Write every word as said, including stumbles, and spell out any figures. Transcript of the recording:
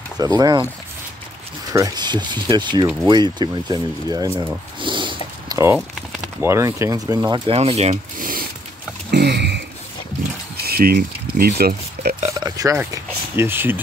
Settle down. Precious, yes, you have way too much energy, I know. Oh, watering can's been knocked down again. She needs a, a, a track. Yes, she does.